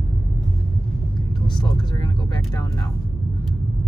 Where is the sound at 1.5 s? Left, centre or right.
Centre.